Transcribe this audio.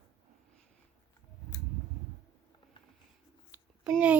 Bu ne?